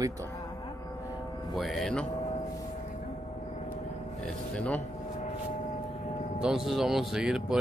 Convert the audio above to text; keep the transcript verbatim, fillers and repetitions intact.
Bueno, este no. Entonces vamos a seguir por